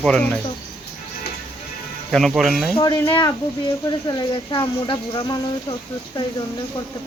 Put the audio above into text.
পড়েন নাই? কেন পড়েন নাই? পড়ি নাই, আব্বু বিয়ে করে চলে গেছে, আম্মুটা বুড়া মানুষ অসুস্থ, এই জন্য করতে।